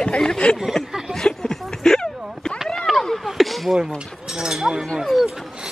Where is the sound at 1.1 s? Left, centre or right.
Centre.